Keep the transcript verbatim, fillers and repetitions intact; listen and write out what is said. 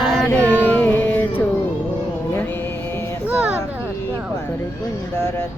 રે જો. રે સખી પંદર.